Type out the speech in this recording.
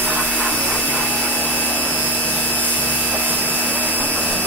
(no speech)